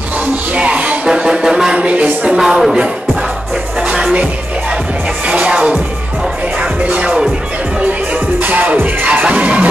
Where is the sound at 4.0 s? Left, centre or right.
Right.